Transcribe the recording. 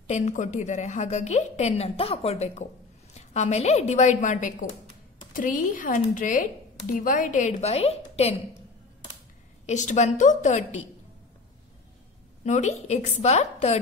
10 ಕೊಟ್ಟಿದ್ದಾರೆ, ಹಾಗಾಗಿ 10 ಅಂತ ಹಾಕೊಳ್ಬೇಕು. ಆಮೇಲೆ ಡಿವೈಡ್ ಮಾಡಬೇಕು. 300 ಡಿವೈಡೆಡ್ ಬೈ 10 ಎಷ್ಟು ಬಂತು? 30. ನೋಡಿ, ಎಕ್ಸ್ ಬಾರ್ 30.